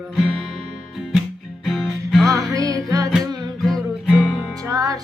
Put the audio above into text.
Ah yıkadım kuruttum.